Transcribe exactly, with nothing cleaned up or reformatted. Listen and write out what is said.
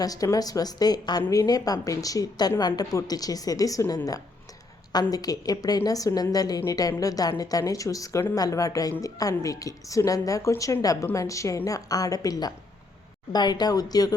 Customers వస్తే అన్వీనే పంపించి తను వంట పూర్తి చేసేది సునంద. అందుకే ఎప్పుడైనా సునంద లేని టైంలో దాన్ని తనే చూసుకోవడం అలవాటు అయింది అన్వీకి. సునంద కొంచెం డబ్బు మనిషి అయిన ఆడపిల్ల. బయట ఉద్యోగం.